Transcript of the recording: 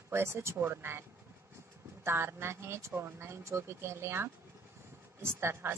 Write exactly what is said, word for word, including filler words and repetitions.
ऐसे छोड़ना है, उतारना है, छोड़ना है, जो भी कह लें आप, इस तरह।